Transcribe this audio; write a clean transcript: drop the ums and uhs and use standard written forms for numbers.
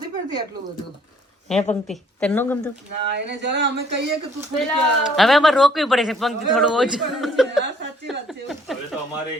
નથી પડતી આટલું બધું. હે પંક્તિ, તને ન ગમતું? ના, એને જરા અમે કહીએ કે તું થોડીક હવે અમારે રોકવી પડે છે પંક્તિ, થોડું ઓછું. હા, સાચી વાત છે. હવે તો અમારે.